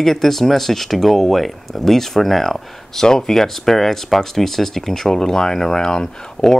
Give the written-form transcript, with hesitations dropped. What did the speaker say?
Get this message to go away, at least for now. So if you got a spare Xbox 360 controller lying around, or